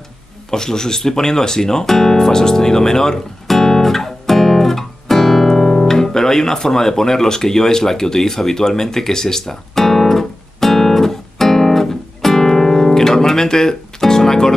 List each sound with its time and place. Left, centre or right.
0.5 s guitar: centre